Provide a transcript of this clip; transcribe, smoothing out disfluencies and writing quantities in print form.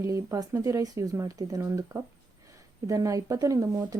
ಇಲ್ಲಿ basmati rice use ಮಾಡ್ತಿದ್ದೇನೆ 1 cup. ಇದನ್ನು 20ರಿಂದ 30.